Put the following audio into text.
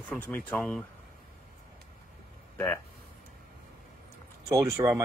Front of me tongue. There. It's all just around my